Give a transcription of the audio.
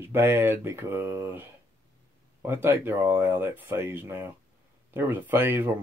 It's bad because, well, I think they're all out of that phase now. There was a phase where